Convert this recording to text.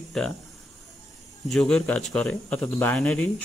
যোগের কাজ করে, অর্থাৎ বাইনারি।